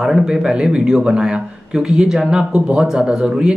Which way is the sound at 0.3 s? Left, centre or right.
Centre.